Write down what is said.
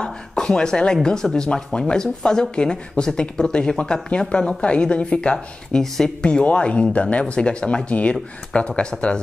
com essa elegância do smartphone. Mas fazer o quê, né? Você tem que proteger com a capinha para não cair, danificar e ser pior ainda, né? Você gastar mais dinheiro para trocar essa traseira.